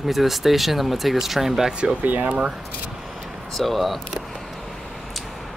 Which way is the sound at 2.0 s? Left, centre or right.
Right.